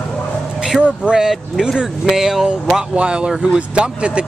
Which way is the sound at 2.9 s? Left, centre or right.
Right.